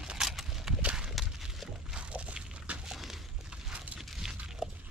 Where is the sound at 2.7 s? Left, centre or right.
Right.